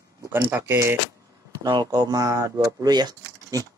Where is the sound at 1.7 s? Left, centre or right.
Right.